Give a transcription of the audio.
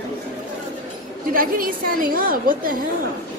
Dude, I can eat standing up. What the hell?